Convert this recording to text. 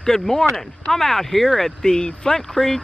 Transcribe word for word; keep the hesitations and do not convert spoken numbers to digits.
Good morning. I'm out here at the Flint Creek.